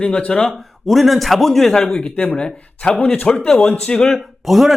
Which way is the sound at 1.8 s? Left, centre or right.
Centre.